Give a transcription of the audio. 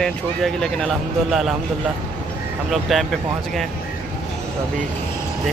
Train छूट जाएगी, लेकिन अल्हम्दुलिल्लाह अल्हम्दुलिल्लाह हम लोग टाइम पे पहुंच गए हैं। तो अभी।